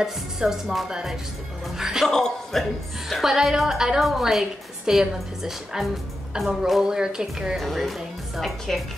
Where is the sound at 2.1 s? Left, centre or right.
Centre.